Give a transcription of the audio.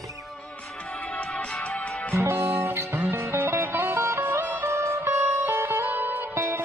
(no speech)